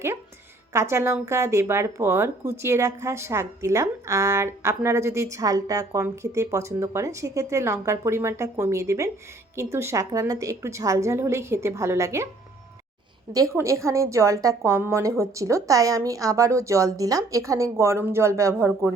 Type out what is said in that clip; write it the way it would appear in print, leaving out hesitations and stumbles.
কাঁচা লঙ্কা দেবার পর কুচিয়ে রাখা শাক দিলাম। আর আপনারা যদি ঝালটা কম খেতে পছন্দ করেন সেক্ষেত্রে লঙ্কার পরিমাণটা কমিয়ে দেবেন, কিন্তু শাক রান্নাতে একটু ঝাল ঝাল হলেই খেতে ভালো লাগে। দেখুন এখানে জলটা কম মনে হচ্ছিল, তাই আমি আবারও জল দিলাম। এখানে গরম জল ব্যবহার করব।